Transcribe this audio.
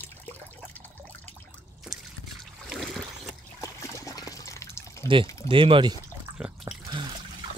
네, 네 마리.